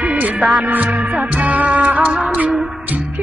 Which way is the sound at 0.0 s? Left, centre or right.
Right.